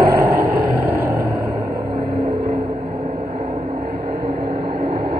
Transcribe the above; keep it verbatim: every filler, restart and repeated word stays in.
(no speech)